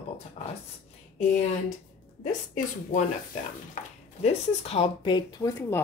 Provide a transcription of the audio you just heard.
To us, and this is one of them. This is called Baked with Love.